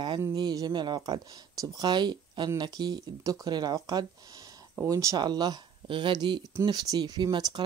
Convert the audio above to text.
عني جميع العقد. تبقاي أنك تذكري العقد، وإن شاء الله غادي تنفتي فيما تقرأ.